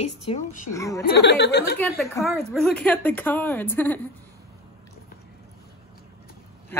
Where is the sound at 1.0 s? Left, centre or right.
Left.